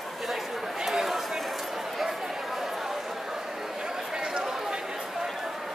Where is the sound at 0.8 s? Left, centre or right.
Centre.